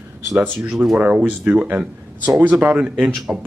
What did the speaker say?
So that's usually what I always do, and it's always about an inch above.